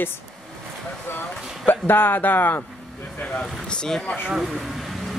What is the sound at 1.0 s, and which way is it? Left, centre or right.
Speech, left.